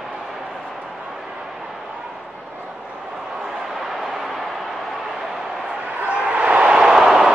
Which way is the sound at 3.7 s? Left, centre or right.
Centre.